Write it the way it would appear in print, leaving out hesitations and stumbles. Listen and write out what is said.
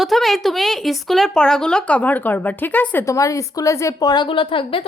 প্রথমে তুমি স্কুলের পড়াগুলো কভার করবা, ঠিক আছে? তোমার স্কুলে যে পড়াগুলো থাকবে।